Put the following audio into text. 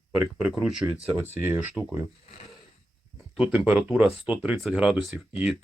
Прикручується оцією штукою. Тут температура 130 градусів і